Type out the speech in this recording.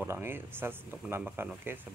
Mengurangi, search untuk menambahkan. Oke.